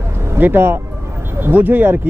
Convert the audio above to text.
যেটা বোঝোই আর কি।